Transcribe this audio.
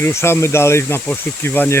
Ruszamy dalej na poszukiwanie.